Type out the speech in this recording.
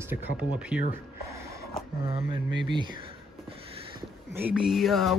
Just a couple up here, and maybe